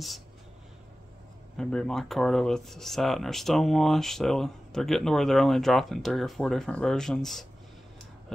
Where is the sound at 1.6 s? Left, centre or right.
Centre.